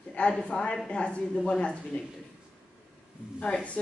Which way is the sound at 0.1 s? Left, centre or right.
Centre.